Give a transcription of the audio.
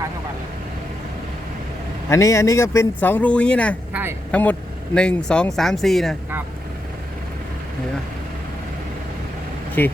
เท่ากันเลย อันนี้ก็เป็นสองรูอย่างนี้นะ ใช่ ทั้งหมดหนึ่งสองสามสี่นะ ครับ เดี๋ยวนะโอเค